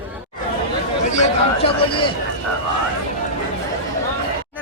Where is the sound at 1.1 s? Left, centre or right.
Left.